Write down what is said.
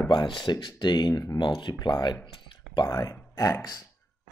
By 16 multiplied by x.